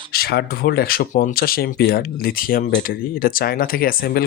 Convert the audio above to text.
60 volt 150 ampere lithium battery. এটা China থেকে assemble.